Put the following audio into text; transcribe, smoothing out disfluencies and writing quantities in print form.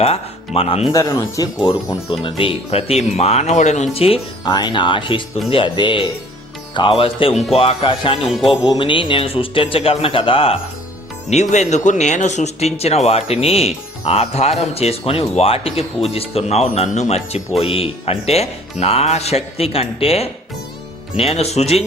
మనందరి నుంచి కోరుకుంటున్నది. ప్రతి మానవుడి నుంచి ఆయన ఆశిస్తుంది అదే. కావస్తే ఇంకో ఆకాశాన్ని, ఇంకో భూమిని నేను సృష్టించగలను కదా, నువ్వెందుకు నేను సృష్టించిన వాటిని ఆధారం చేసుకొని వాటికి పూజిస్తున్నావు నన్ను మర్చిపోయి? అంటే నా శక్తి కంటే నేను.